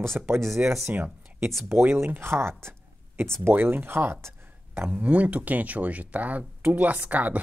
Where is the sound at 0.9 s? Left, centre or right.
Right.